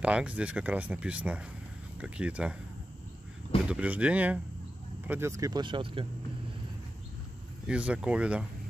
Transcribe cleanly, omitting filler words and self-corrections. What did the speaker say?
Так, здесь как раз написано какие-то предупреждения про детские площадки из-за ковида.